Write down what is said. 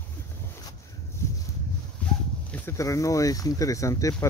Este terreno es interesante para